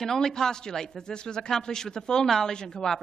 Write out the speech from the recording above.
Can only postulate that this was accomplished with the full knowledge and cooperation.